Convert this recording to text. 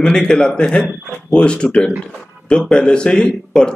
Alumni कहलाते हैं वो स्टूडेंट जो पहले से ही पढ़।